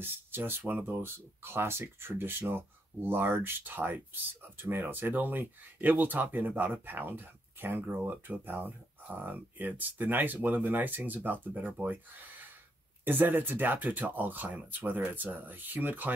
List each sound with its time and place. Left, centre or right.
0.0 s speech: right